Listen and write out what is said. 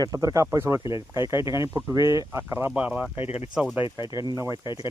तर कापायला सुरुवात केली आहे. काही काही ठिकाणी फुटवे 11, 12, काही ठिकाणी 14 आहेत, काही ठिकाणी 9 आहेत, काही ठिकाणी.